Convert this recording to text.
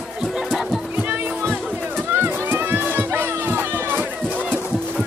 You know you want to.